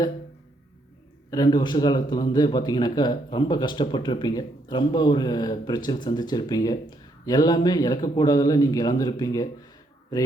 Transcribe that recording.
2 வருஷ காலத்தில் வந்து பார்த்திங்கனாக்கா ரொம்ப கஷ்டப்பட்டிருப்பீங்க, ரொம்ப ஒரு பிரச்சனை சந்திச்சிருப்பீங்க. எல்லாமே இழக்கக்கூடாதெல்லாம் நீங்கள் இழந்திருப்பீங்க.